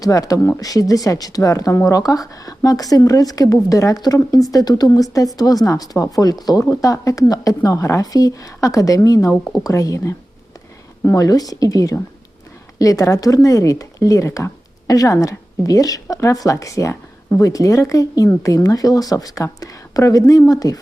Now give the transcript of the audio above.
1964-64 роках Максим Рильський був директором Інституту мистецтвознавства, фольклору та етнографії Академії наук України. Молюсь і вірю. Літературний рід лірика. Жанр вірш, рефлексія. Вид лірики інтимно-філософська. Провідний мотив.